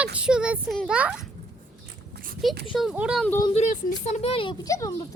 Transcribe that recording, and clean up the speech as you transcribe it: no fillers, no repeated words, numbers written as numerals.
Bak şurasında. Hiçbir şey olmaz. Oradan donduruyorsun. Biz sana böyle yapacağız, dondur.